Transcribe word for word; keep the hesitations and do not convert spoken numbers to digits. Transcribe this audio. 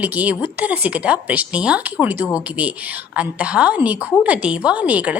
ಉತ್ತರ ಸಿಗದ ಪ್ರಶ್ನೆಯಾಗಿ ಉಳಿದು ಹೋಗಿವೆ. ಅಂತಹ ನಿಗೂಢ ದೇವಾಲಯಗಳಲ್ಲಿ.